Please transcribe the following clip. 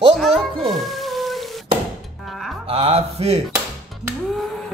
Ô, louco! Aff!